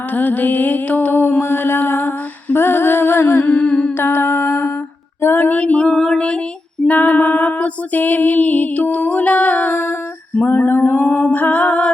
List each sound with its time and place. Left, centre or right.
0.1 s music: left
1.4 s lullaby: left
3.4 s humming: centre
3.9 s lullaby: left
5.5 s music: left
6.8 s music: left
10.3 s a sound: left
11.0 s humming: left